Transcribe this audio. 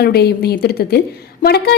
നേതൃത്വത്തിൽ.